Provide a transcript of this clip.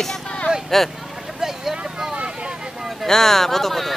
Ya, foto, foto.